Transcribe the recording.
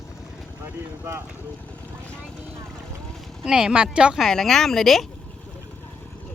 แน่ มัดจอกให้ละงามเลยเด้